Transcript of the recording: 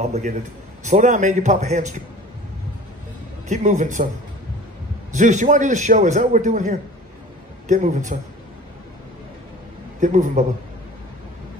Obligated. Slow down, man. You pop a hamstring. Keep moving, son. Zeus, you want to do the show? Is that what we're doing here? Get moving, son. Get moving, Bubba.